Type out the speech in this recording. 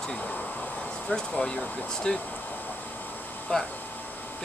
To you. First of all, you're a good student, but